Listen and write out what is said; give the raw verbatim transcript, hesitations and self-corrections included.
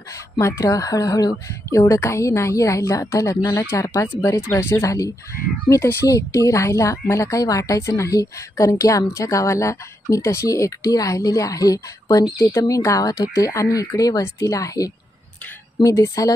मात्र हळूहळू एवढं काही नाही राहिलं. आता लग्नाला चार पाच बरेच वर्ष झाली. मी तशी एकटी राहायला मला काही वाटायचं नाही, कारण की आमच्या गावाला मी तशी एकटी राहिलेली आहे. पण ते तर मी गावात होते आणि इकडे वस्तीला आहे. मी दिसायला.